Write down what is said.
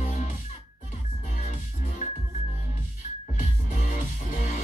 (no speech)